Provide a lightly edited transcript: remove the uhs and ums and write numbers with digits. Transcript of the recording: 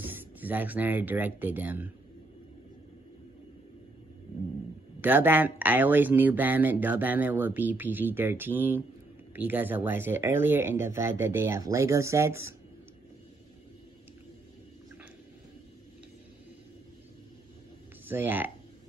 Zack Snyder directed them. I always knew Batman, the Batman would be PG-13 because of what I said earlier and the fact that they have Lego sets. So yeah.